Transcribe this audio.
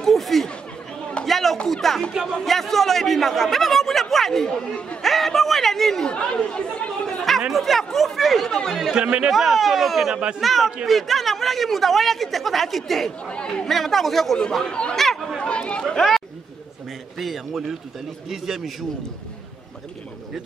Kufi ya lokuta ya solo ebimaka mpe babobuna pwani bowela nini? Akufi, akufi. Na hôpital namonaki moto awayaki te, kozalaki te, me na matanga kozoya koloba. Mais mpe yango lelo tozali 10e jour.